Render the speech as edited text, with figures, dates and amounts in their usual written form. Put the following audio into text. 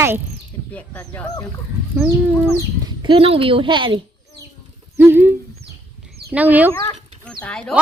เปียกตัดยอดอยู่ คือน้องวิวแท้นี่ น้องวิว โอ้ตายโด